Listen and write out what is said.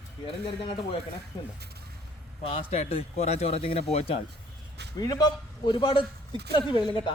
എറിഞ്ഞെറിഞ്ഞങ്ങോട്ട് പോയേക്കണേ. എന്താ ഫാസ്റ്റായിട്ട് കുറച്ച് കുറച്ച് ഇങ്ങനെ പോയച്ചാൽ മതി. വീഴുമ്പം ഒരുപാട് തിക്നെസ് വീഴില്ല കേട്ടോ.